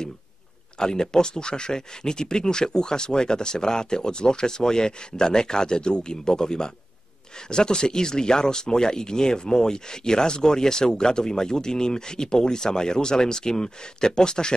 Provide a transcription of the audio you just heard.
Ali ne poslušaše, niti prignuše uha svojega da se vrate od zloše svoje, da ne kade drugim bogovima. Zato se izli jarost moja i gnjev moj i razgorje se u gradovima Judinim i po ulicama Jeruzalemskim, te postaše.